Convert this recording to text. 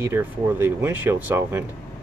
Heater for the windshield solvent.